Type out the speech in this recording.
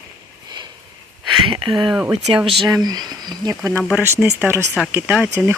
Оця вже, як вона, борошниста роса китайця, не.